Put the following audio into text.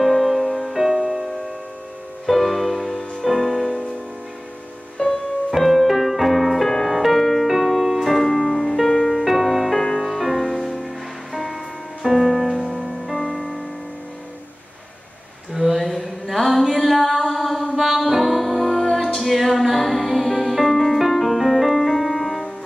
Tuổi nào như lá vàng úa chiều nay.